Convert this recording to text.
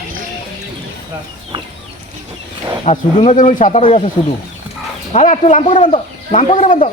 আর শুধু না ওই সাঁতার আছে শুধু। আরে একটু লাম্প করে বন্ধ, লাম্প করে বন্ধ।